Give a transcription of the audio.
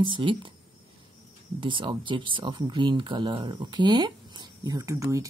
With these objects of green color. Okay, you have to do it.